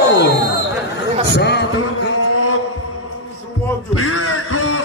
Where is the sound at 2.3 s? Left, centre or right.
Left.